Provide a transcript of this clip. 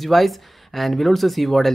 Device, and we'll also see what else.